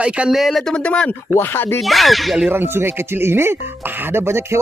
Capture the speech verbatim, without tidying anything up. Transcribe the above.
Ikan lele teman-teman. Wadidaw, di aliran sungai kecil ini ada banyak hewan.